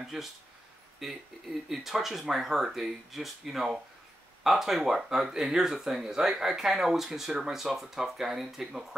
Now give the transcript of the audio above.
It touches my heart. They just, you know, I'll tell you what, and here's the thing is, I kind of always considered myself a tough guy. I didn't take no crap.